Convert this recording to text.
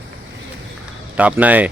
ताप नाही.